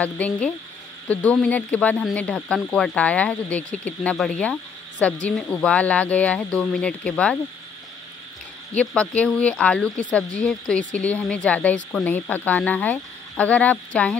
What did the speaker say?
रख देंगे। तो 2 मिनट के बाद हमने ढक्कन को हटाया है, तो देखिए कितना बढ़िया सब्जी में उबाल आ गया है। 2 मिनट के बाद ये पके हुए आलू की सब्जी है, तो इसीलिए हमें ज़्यादा इसको नहीं पकाना है। अगर आप चाहें।